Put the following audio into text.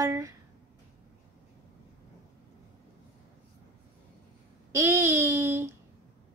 A.